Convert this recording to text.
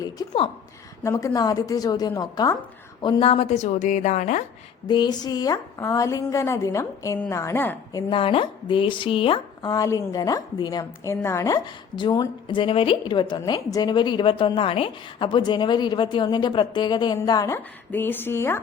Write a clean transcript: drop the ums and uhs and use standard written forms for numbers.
പോവാം. നമുക്കിന്ന് ആദ്യത്തെ ചോദ്യം നോക്കാം. ഒന്നാമത്തെ ചോദ്യം ഇതാണ്: ദേശീയ ആലിംഗന ദിനം എന്നാണ്? എന്നാണ് ദേശീയ ആലിംഗന ദിനം? എന്നാണ്? ജനുവരി 21. ജനുവരി 21 ആണ്. അപ്പോൾ ജനുവരി 21-ന്റെ പ്രത്യേകത എന്താണ്? ദേശീയ